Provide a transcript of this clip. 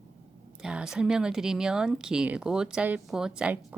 자, 설명을 드리면 길고 짧고 짧고.